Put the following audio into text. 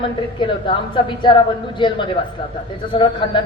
आमंत्रित केलं होतं. आमचा बिचारा बंधू जेलमध्ये बसला होता, त्याचं सगळं खानदान.